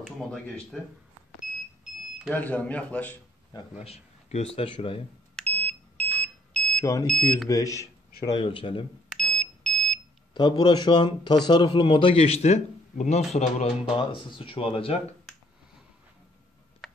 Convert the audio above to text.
Moda geçti. Gel canım, yaklaş. Yaklaş. Göster şurayı. Şu an 205. Şurayı ölçelim. Tabi bura şu an tasarruflu moda geçti. Bundan sonra buranın daha ısısı çoğalacak.